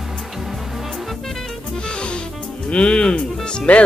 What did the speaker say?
Smell.